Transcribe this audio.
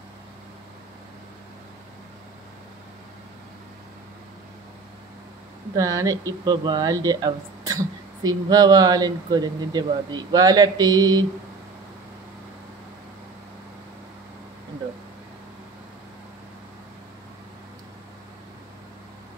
ഇതാണ് ഇപ്പൊ വാലിന്റെ അവസ്ഥ. സിംഹവാലൻ കുരങ്ങിന്റെ മാതിരി വാലട്ടി ഉണ്ടോ?